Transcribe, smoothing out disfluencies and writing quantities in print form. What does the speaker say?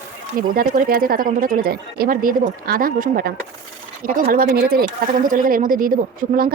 নেবো, যাতে করে পেঁয়াজের কাঁচা গন্ধটা চলে যায়। এবার দিয়ে দেবো আদা রসুন বাটা। এটাকেও ভালোভাবে নেড়ে চেড়ে কাঁচা গন্ধ চলে গেলে এর মধ্যে দিয়ে দেবো শুকনো লঙ্কা।